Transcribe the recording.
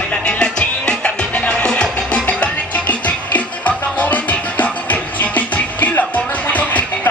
Bailan en la China y también en Algodón. Dale chiqui chiqui a la morenita, que el chiqui chiqui la pone muy contenta.